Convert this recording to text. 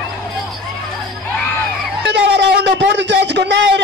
Round పూర్తి చేసుకున్నాయి.